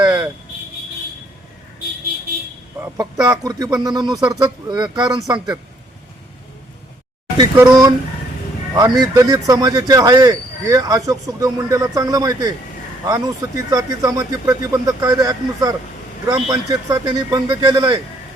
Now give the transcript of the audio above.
फक्त आकृती बंधनानुसारच कारण सांगतात. ते करून आम्ही दलित समाजाचे आहे हे अशोक सुखदेव मुंडेला चांगलं माहिती आहे. अनुसूचित जाती जमाती प्रतिबंधक कायदा ॲक्टनुसार ग्रामपंचायतचा त्यांनी भंग केलेला आहे.